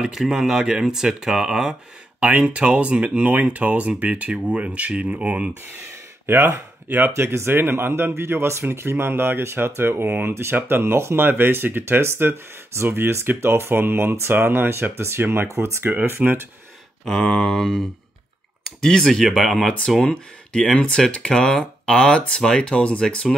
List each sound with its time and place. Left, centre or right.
0.0 s speech: centre
2.1 s speech: right
6.2 s speech: right
17.0 s speech: centre
18.8 s speech: centre
20.0 s speech: centre